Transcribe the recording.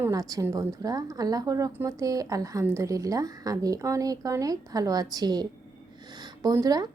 কেমন আছেন বন্ধুরা? আল্লাহর রহমতে আলহামদুলিল্লাহ আমি অনেক অনেক ভালো আছি। বন্ধুরা,